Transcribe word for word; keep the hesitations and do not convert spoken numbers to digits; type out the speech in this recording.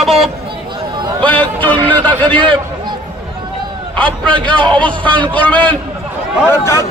কয়েকজন নেতাকে নিয়ে আপনাকে অবস্থান করবেন।